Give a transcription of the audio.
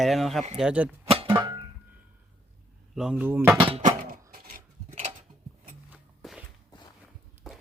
แล้วนะครับ เดี๋ยวจะ ลองดูมันติดหรือเปล่า